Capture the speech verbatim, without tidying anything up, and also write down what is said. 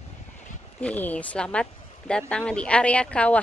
Nih, selamat datang di area kawah.